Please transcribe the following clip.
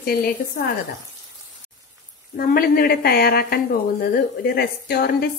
കിച്ചണിലേക്ക് സ്വാഗതം. നമ്മൾ ഇന്നിവിടെ തയ്യാറാക്കാൻ പോകുന്നത് ഒരു റെസ്റ്റോറൻറ്റ്.